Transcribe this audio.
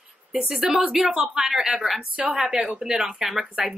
This is the most beautiful planner ever. I'm so happy I opened it on camera because I